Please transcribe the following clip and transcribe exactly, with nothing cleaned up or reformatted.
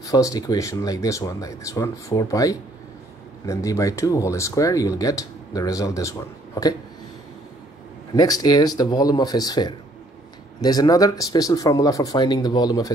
first equation like this one, like this one, four pi, then d by two whole square, you will get the result this one. Okay. Next is the volume of a sphere. There's another special formula for finding the volume of a